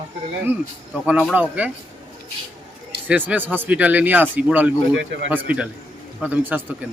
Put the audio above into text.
তখন আমরা ওকে শেষমেশ হসপিটালে নিয়ে আসি, মুরারিপুকুর হসপিটালে, প্রাথমিক স্বাস্থ্যকেন্দ্র।